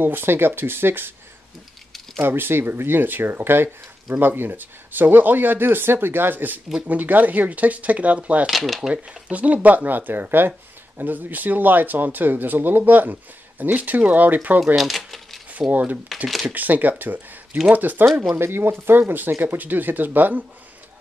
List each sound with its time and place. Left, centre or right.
0.0 s speech: right
2.2 s speech: right
8.5 s speech: centre
8.9 s speech: right
14.8 s a sound: centre
15.7 s speech: right
16.3 s speech: centre
16.5 s speech: right
18.3 s speech: right